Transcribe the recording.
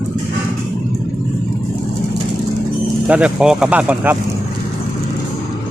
แล้วเดี๋ยวขอกลับบ้านก่อนครับ